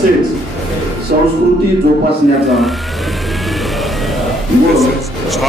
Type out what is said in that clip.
तसेच संस्कृती जोपासण्याचा व.